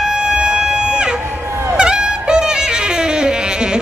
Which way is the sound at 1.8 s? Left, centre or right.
Centre.